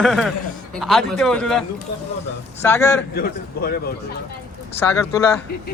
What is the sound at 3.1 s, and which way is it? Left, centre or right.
Speech, left.